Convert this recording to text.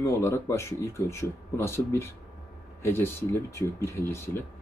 Olarak başlıyor ilk ölçü. Bu nasıl bir hecesiyle bitiyor, bir hecesiyle.